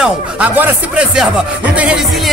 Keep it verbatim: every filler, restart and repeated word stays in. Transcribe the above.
Agora se preserva, não tem resiliência.